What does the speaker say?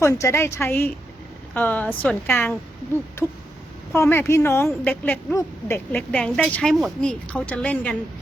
คนจะได้ใช้ ส่วนกลาง ทุก พ่อแม่พี่น้องเด็กเล็กลูกเด็กเล็กแดงได้ใช้หมดนี่เขาจะเล่นกัน